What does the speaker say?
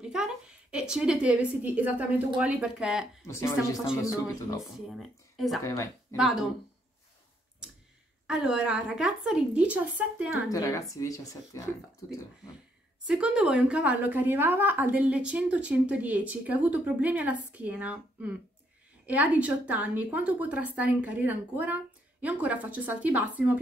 Pubblicare e ci vedete vestiti esattamente uguali perché li stiamo facendo subito dopo insieme. Esatto. Ok, vai. Vado. Allora, ragazza di 17 anni. Tutte ragazze di 17 anni. Tutte. Secondo voi un cavallo che arrivava a delle 100-110, che ha avuto problemi alla schiena e ha 18 anni, quanto potrà stare in carriera ancora? Io ancora faccio salti bassi, ma